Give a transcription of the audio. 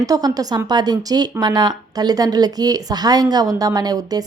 ఎంతో కొంత సంపాదించి మన తల్లిదండ్రులకి సహాయంగా ఉందామనే ఉద్దేశం.